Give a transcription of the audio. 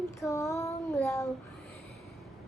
ของเรา